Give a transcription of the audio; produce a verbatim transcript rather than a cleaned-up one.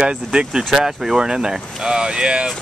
Guys to dig through trash, but you weren't in there. Oh, uh, yeah.